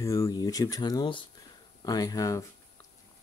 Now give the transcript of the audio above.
Two YouTube channels. I have.